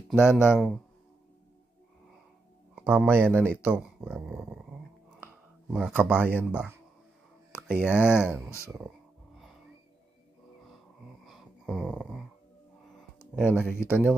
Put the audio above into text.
Gitna ng pamayanan ito. Mga kabayan ba? Ayan. So, ayan, nakikita nyo.